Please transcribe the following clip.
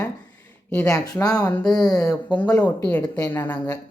இது ஆக்சுவலாக வந்து பொங்கலை ஒட்டி எடுத்தேன் நான் அங்கே.